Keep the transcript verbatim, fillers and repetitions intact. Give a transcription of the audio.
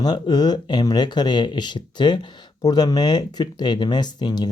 I M R kareye eşitti. Burada M kütleydi. Mass İngilizce.